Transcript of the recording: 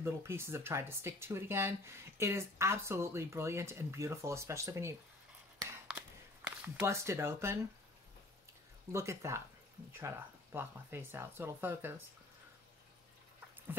Little pieces have tried to stick to it again. It is absolutely brilliant and beautiful, especially when you bust it open. Look at that. Let me try to block my face out so it'll focus.